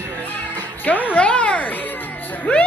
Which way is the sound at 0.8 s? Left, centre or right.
Left.